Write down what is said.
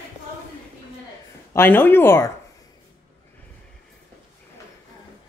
I know you are.